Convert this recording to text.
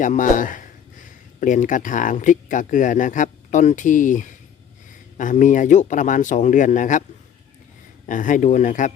จะมา เปลี่ยนกระถางพริกกะเกลือนะครับ ต้นที่ มีอายุประมาณ 2 เดือนนะครับ ให้ดูนะครับ